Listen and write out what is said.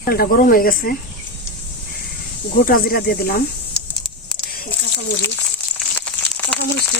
তেলটা গরম হয়ে গেছে, গোটা জিরা দিয়ে দিলাম, কাঁচামরিচটা।